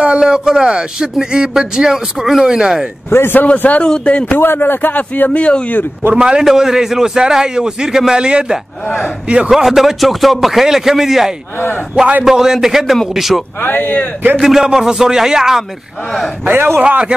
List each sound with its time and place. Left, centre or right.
0.0 s speech: centre
3.1 s a man's voice: left
3.3 s speech: left
4.4 s speech: left
5.4 s speech: left
6.1 s speech: centre
9.5 s a man's voice: centre
13.6 s speech: left
14.4 s speech: centre
16.4 s a man's voice: right